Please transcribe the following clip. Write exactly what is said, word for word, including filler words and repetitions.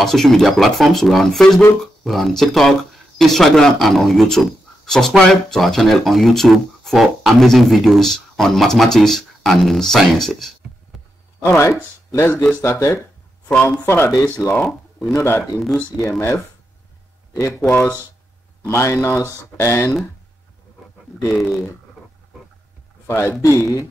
Our social media platforms. We're on Facebook, we're on TikTok, Instagram, and on YouTube. Subscribe to our channel on YouTube for amazing videos on mathematics and sciences. All right, let's get started. From Faraday's law, we know that induced E M F equals minus N d phi B.